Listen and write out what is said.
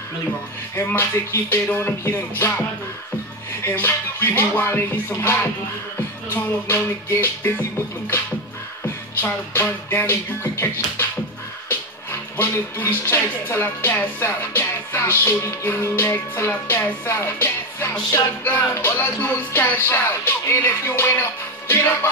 Really wrong. And Monte keep it on him, he done drop. And he be wildin', he some hot. Tones known to get busy with the try to run down and you could catch it. Running through these checks till I pass out. And shorty give me neck till I pass out. I swear to God, all I do is cash out. And if you ain't up, get up.